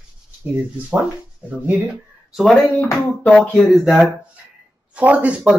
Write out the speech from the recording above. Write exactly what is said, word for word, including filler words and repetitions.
Erase this one, I don't need it. So what I need to talk here is that for this purpose,